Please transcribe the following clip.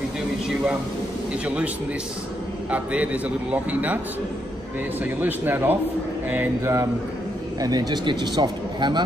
You do is you loosen this up there. There's a little locking nut there, so you loosen that off, and then just get your soft hammer.